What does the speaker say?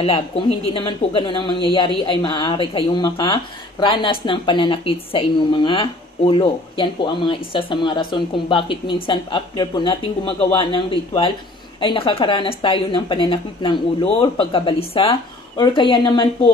Love. Kung hindi naman po ganun ang mangyayari ay maaari kayong makaranas ng pananakit sa inyong mga ulo. Yan po ang mga isa sa mga rason kung bakit minsan after po natin gumagawa ng ritual ay nakakaranas tayo ng pananakit ng ulo or pagkabalisa, or kaya naman po